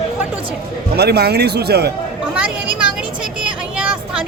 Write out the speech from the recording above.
ખોટું છે. તમારી માંગણી શું છે હવે? અમારી એવી માંગણી છે કે અહીંયા સ્થાનિક